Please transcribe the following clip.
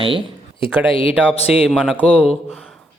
ఇక్కడ ఈ టాప్సీ మనకు.